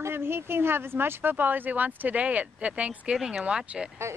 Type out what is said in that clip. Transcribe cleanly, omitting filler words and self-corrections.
Him he can have as much football as he wants today at Thanksgiving and watch it.